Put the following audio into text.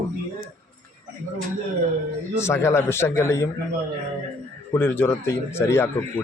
சகல விஷங்களையும் குளிர் ஜுரத்தையும் சரியாக்கக்கூடிய.